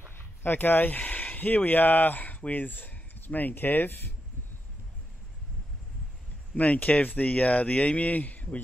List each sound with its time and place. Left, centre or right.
0.1 s a sound: left
1.0 s speech: left
6.5 s speech: left